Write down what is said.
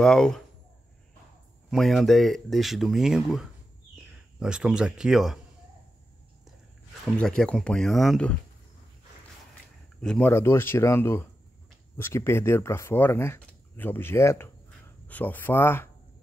Manhã deste domingo, nós estamos aqui, ó. Estamos aqui acompanhando os moradores tirando os que perderam para fora, né? Os objetos, sofá.